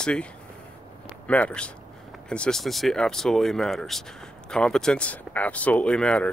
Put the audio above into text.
Matters. Consistency absolutely matters. Competence absolutely matters.